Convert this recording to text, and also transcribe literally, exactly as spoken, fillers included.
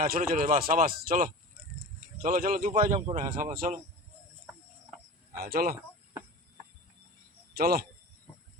হ্যাঁ, ছোটো ছোটো, বাস, সাবাস, চলো চলো চলো, দু পায়ে জাম্প করো। হ্যাঁ, সাবাস, চলো, হ্যাঁ, চলো চলো।